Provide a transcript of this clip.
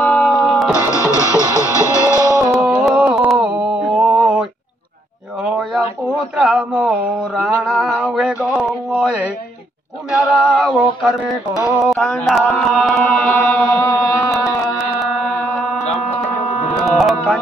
यो या पुत्र मोराणा वे गो कुम्यारा वो कर्मे को कांडा।